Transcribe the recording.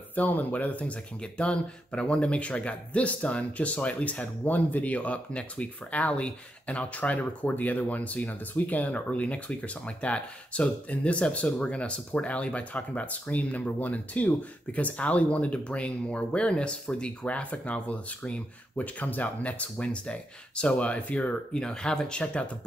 Film and what other things I can get done, but I wanted to make sure I got this done just so I at least had one video up next week for Allie, and I'll try to record the other ones, you know, this weekend or early next week or something like that. So in this episode, we're going to support Allie by talking about Scream number 1 and 2, because Allie wanted to bring more awareness for the graphic novel of Scream, which comes out next Wednesday. So if you're, you know, haven't checked out the